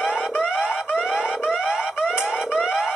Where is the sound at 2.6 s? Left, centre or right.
Centre.